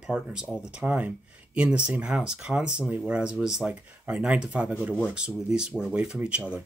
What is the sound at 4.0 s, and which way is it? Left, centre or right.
Speech, centre.